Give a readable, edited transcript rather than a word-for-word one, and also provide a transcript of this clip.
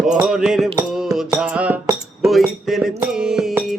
পরের বোঝা বইতেন তিনি।